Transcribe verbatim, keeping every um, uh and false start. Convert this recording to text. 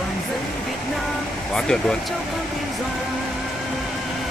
Quá tuyệt luôn.